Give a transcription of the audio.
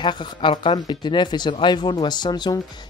يحقق أرقام بتنافس الآيفون والسامسونج.